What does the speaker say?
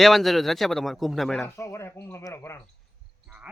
લેવાની જરૂર છે તમારે કુંભના મેળા. 100 વર્ષે કુંભનો મેળો ભરાણો.